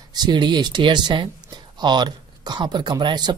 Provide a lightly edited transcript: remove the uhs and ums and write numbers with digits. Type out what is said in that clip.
सीढ़ी स्टेयर्स हैं और कहाँ पर कमरा है, सब।